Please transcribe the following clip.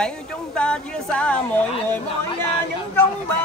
Chúng ta chia xa mọi người mọi nhà những công.